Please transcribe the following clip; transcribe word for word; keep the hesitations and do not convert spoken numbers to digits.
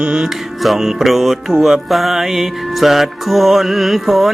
ส่องโปรดทั่วไป สัตว์คนพ้น